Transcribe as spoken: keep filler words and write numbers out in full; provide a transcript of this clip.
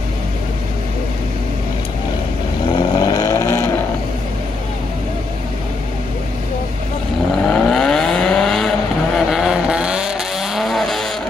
(no speech)